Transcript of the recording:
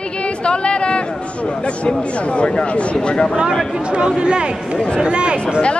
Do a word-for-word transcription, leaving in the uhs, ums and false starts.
Don't let her. Laura, control the legs. The legs. Έλα.